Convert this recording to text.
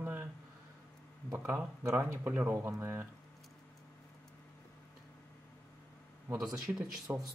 Бока, грани полированные. Водозащита часов.